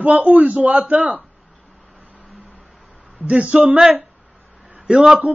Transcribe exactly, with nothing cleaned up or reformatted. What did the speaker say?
Point où ils ont atteint des sommets et ont accompli.